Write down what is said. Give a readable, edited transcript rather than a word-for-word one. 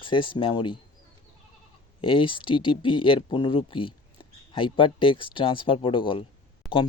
Access memory. HTTP এর পূর্ণরূপ কি? Hyper text transfer protocol.